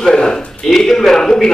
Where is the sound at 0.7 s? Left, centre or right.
Centre.